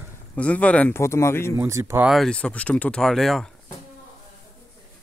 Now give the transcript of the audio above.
Wo sind wir denn? Portomarín. Die Municipal, die ist doch bestimmt total leer.